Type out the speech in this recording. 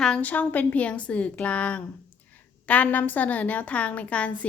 ทางช่องเป็นเพียงสื่อกลาง การนำเสนอแนวทางในการเ